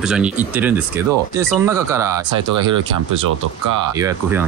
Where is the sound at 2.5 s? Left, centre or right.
Right.